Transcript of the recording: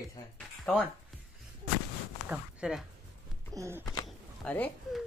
Come on. Come, sit. अरे।